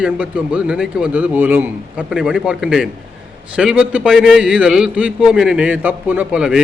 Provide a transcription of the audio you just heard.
89 நினைக்கு வந்தது போலும். கற்பனை பண்ணி பார்க்கின்றேன். செல்வத்து பயனே ஈதல் துய்ப்போம் எனினே தப்புன பலவே.